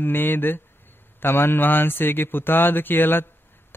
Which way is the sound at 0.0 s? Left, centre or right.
Left.